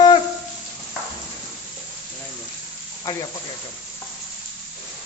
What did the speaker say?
આલ્યા પકડે.